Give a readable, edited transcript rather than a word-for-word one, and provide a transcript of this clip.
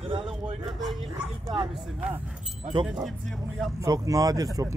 Kralın oynadığı ilk abisin ha. Başka hiç kimseye bunu yapmadı. Çok nadir, çok.